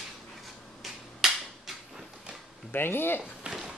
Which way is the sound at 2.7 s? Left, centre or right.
Left.